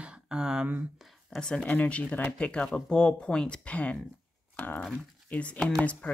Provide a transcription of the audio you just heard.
That's an energy that I pick up. A ballpoint pen is in this